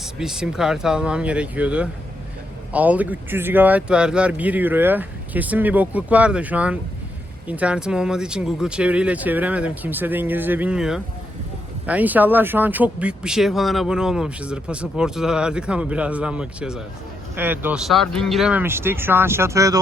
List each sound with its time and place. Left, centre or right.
0.0 s speech: centre